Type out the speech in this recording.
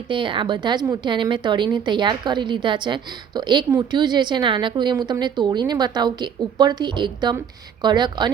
રીતે આ બધા જ મુઠિયાને મેં તળીને તૈયાર કરી લીધા છે. તો એક મુઠિયું જે છે નાનકડું, એ હું તમને તોડીને બતાવું કે ઉપરથી એકદમ કડક અને